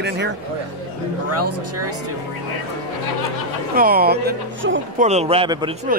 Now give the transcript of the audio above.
In here? Oh, yeah. Morels and cherry stew. Oh, so poor little rabbit, but it's really